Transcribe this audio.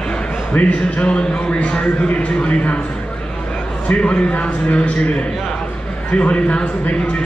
Ladies and gentlemen, no reserve. Who get 200,000? $200,000 here today. 200,000, thank you.